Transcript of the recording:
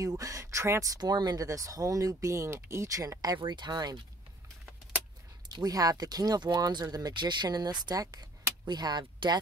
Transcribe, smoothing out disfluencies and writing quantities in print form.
You transform into this whole new being each and every time. We have the King of Wands or the Magician in this deck. We have Death.